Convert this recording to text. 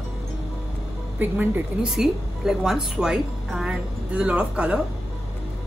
Pigmented. Can you see? Like one swipe and there's a lot of color.